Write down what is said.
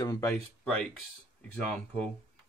Drum and bass breaks example.